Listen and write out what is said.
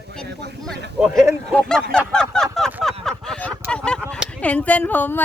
เห็นผมมัน โอ้ เห็นผมมัน เห็นเส้นผม